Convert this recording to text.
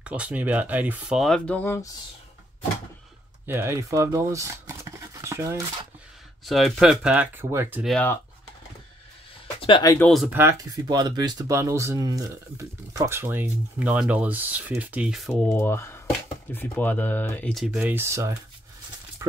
Cost me about $85. Yeah, $85 Australian. So per pack, worked it out. It's about $8 a pack if you buy the booster bundles, and approximately $9.50 for if you buy the ETBs. So